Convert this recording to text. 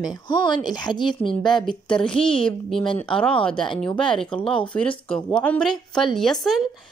هون الحديث من باب الترغيب بمن أراد أن يبارك الله في رزقه وعمره فليصل.